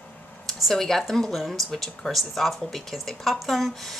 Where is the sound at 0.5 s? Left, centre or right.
Centre.